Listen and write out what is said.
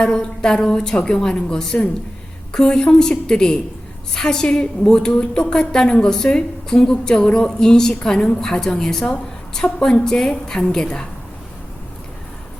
따로따로 적용하는 것은 그 형식들이 사실 모두 똑같다는 것을 궁극적으로 인식하는 과정에서 첫 번째 단계다.